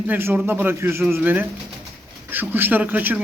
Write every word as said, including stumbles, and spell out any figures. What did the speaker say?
Etmek zorunda bırakıyorsunuz beni. Şu kuşları kaçırmayın.